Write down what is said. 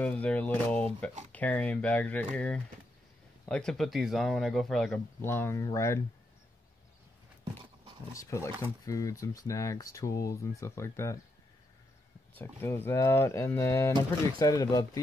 Of their little carrying bags right here. I like to put these on when I go for like a long ride. I just put like some food, some snacks, tools, and stuff like that. Check those out. And then I'm pretty excited about